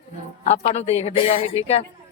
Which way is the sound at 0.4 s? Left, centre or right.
Left.